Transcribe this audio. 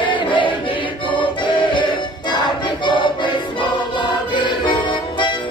Мені купив, гарний хлопець молодий.